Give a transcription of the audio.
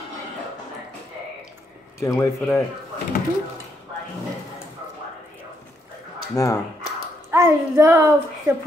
Can't wait for that. Now. I love surprise.